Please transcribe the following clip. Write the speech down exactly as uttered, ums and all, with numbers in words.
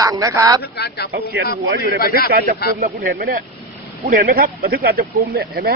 สั่งนะครับ เขาเขียนหัวอยู่ในบันทึกการจับกุมนะคุณเห็นไหมเนี่ย คุณเห็นไหมครับบันทึกการจับกุมเนี่ยเห็นไหม